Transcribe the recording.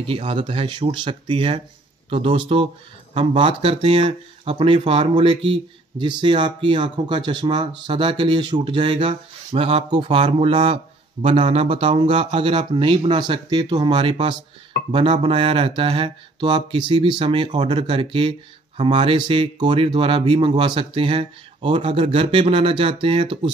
की आदत है छूट सकती है। तो दोस्तों, हम बात करते हैं अपने फार्मूले की, जिससे आपकी आंखों का चश्मा सदा के लिए छूट जाएगा। मैं आपको फार्मूला बनाना बताऊंगा। अगर आप नहीं बना सकते तो हमारे पास बना बनाया रहता है, तो आप किसी भी समय ऑर्डर करके हमारे से कोरियर द्वारा भी मंगवा सकते हैं। और अगर घर पे बनाना चाहते हैं तो उस